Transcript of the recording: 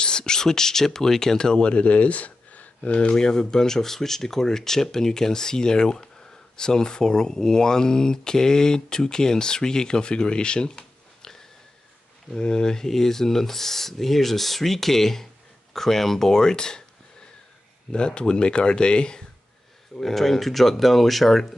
Switch chip where you can tell what it is. We have a bunch of switch decoder chip, and you can see there some for 1K, 2K, and 3K configuration. Here's a 3K CRAM board. That would make our day. So we're trying to jot down which are